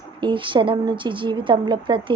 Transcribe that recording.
ఈ క్షణం నుంచి జీవితంలో ప్రతి.